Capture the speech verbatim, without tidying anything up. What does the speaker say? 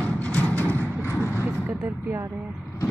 किस, किस कदर प्यारे हैं।